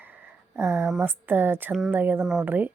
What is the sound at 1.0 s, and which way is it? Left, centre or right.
Speech, right.